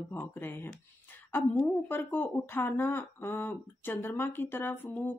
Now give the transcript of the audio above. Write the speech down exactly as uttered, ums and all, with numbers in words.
भौंक रहे हैं। अब मुंह ऊपर को उठाना, चंद्रमा की तरफ मुंह।